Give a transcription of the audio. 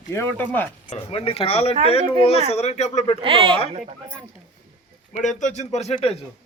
ఏమంటమ్మా మరి నీకు కావాలంటే నువ్వు సదరన్ క్యాంప్ లో పెట్టుకున్నావా? మరి ఎంత వచ్చింది పర్సెంటేజ్?